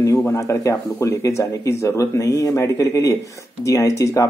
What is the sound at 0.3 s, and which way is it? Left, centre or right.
Speech, left.